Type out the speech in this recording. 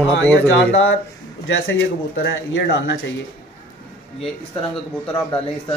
होना बहुत ज़रूरी है। जालदार जैसे ये कबूतर है, ये डालना चाहिए। ये इस तरह का कबूतर आप डालें, इस तरह।